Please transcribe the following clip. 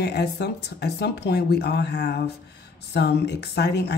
At some point, we all have some exciting